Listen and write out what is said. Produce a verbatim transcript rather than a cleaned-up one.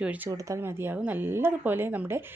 ഒഴിച്ചു കൊടുത്താൽ മതിയാകും. നല്ലതുപോലെ നമ്മുടെ.